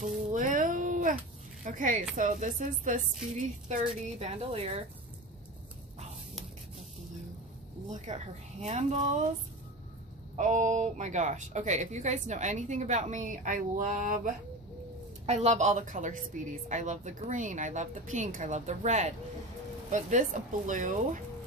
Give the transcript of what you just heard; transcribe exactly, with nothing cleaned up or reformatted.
Blue. Okay, so this is the Speedy thirty Bandouliere. Oh, look at the blue. Look at her handles. Oh my gosh. Okay, if you guys know anything about me, I love, I love all the color Speedies. I love the green, I love the pink, I love the red. But this blue